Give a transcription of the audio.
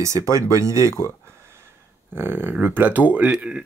C'est pas une bonne idée, quoi. Le plateau.